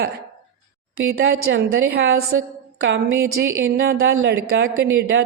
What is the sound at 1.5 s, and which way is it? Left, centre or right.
Speech, right.